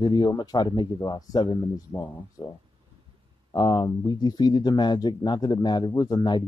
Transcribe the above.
Video. I'm gonna try to make it about 7 minutes long. So, we defeated the Magic. Not that it mattered. It was a